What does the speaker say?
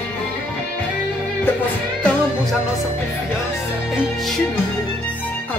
Depositamos a nossa confiança em Ti, meu Deus.